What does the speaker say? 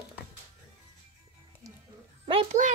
My black.